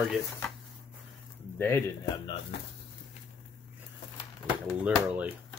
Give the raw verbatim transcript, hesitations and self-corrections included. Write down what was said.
Target, they didn't have nothing. Like, literally.